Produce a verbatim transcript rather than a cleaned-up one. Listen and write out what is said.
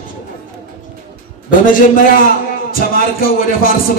በመጀመሪያ ተማርከው ወደ ፋርስ።